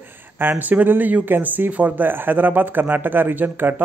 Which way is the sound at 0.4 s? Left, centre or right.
Right.